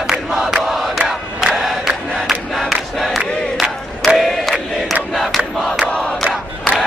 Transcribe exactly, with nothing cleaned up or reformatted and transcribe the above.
في المضاجع، ادي إحنا نمنا ما اشترينا، واللي نمنا في المضاجع.